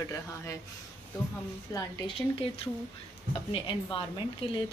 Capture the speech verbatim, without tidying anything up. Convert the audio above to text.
रहा है। तो हम प्लांटेशन के थ्रू अपने एनवायरनमेंट के लिए।